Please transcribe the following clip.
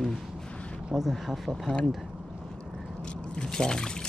More than half a pound. It's